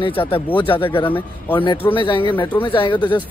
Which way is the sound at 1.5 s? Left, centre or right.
Left.